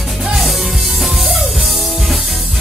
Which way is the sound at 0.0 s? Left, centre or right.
Centre.